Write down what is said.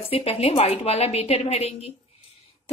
सबसे पहले व्हाइट वाला बेटर भरेंगे। तो